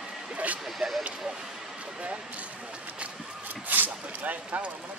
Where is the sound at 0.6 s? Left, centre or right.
Centre.